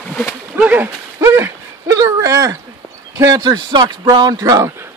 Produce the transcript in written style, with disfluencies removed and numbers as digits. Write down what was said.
Look at, this is a rare cancer sucks brown trout.